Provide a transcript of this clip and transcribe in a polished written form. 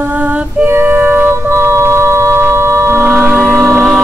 Love you more.